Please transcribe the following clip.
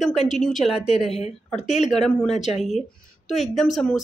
एकदम कंटिन्यू चलाते रहें और तेल गरम होना चाहिए। तो एकदम समोसा।